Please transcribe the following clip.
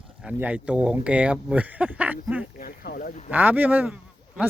อันใหญ่โตของแกครับ งานเข้าแล้ว พี่มา